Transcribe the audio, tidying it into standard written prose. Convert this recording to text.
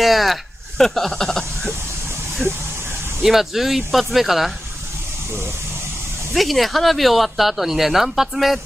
ね。今11発目かな。ぜひね、花火終わった後にね、何発目っ